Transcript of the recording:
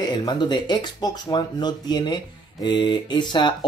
El mando de Xbox One no tiene esa